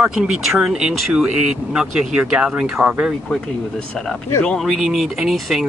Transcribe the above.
Car can be turned into a Nokia HERE gathering car very quickly with this setup. You don't really need anything.